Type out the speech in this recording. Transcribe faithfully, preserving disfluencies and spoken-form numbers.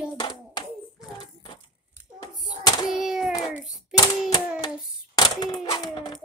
Spear, spear, spear.